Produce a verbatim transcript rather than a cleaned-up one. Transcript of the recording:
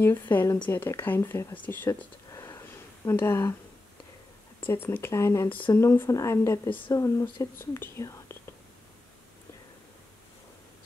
Fell und sie hat ja kein Fell, was sie schützt. Und da hat sie jetzt eine kleine Entzündung von einem der Bisse und muss jetzt zum Tierarzt.